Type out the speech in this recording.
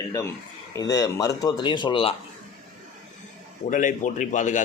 வேண்டும். இது மருத்துவத்திலையும் சொல்லலாம். உடலை போற்றி பாதுகாக்க.